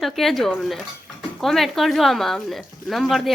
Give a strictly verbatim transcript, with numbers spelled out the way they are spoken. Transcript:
તો કહેજો અમને, કોમેન્ટ કરજો આમાં અમને નંબર.